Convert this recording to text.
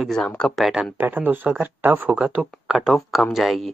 Exam का pattern दोस्तों अगर टफ होगा तो कट ऑफ कम जाएगी।